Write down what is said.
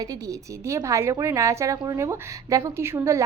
দিয়েছি, দিয়ে ভালো করে নাড়াচাড়া করে নেব। দেখো কি সুন্দর।